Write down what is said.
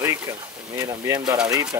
Ricas, miran, bien doraditas.